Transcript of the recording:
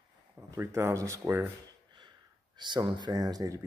About 3,000 square. Ceiling fans need to be.